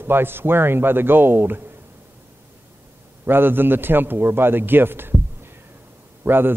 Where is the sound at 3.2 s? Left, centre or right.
Right.